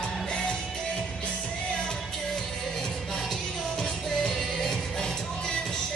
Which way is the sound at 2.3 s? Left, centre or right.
Centre.